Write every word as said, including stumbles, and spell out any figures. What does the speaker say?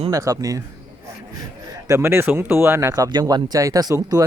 นะครับนี่ แต่ไม่ได้สูงตัวนะครับ ยังหวั่นใจถ้าสูงตัว